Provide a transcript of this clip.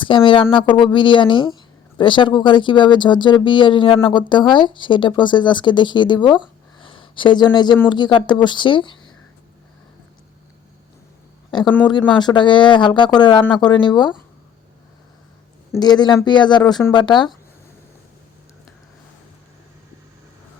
আজকে আমি রান্না করব বিরিয়ানি। প্রেশার কুকারে কীভাবে ঝরঝরে বিরিয়ানি রান্না করতে হয় সেটা প্রসেস আজকে দেখিয়ে দিব। সেই জন্য এই যে মুরগি কাটতে বসছি। এখন মুরগির মাংসটাকে হালকা করে রান্না করে নিব। দিয়ে দিলাম পেঁয়াজ আর রসুন বাটা।